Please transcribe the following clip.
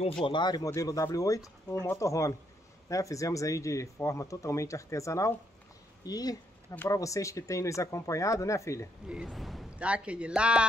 Um Volare modelo W8, um motorhome, né? Fizemos aí de forma totalmente artesanal. E para vocês que têm nos acompanhado, né, filha? Isso. Dá aquele like.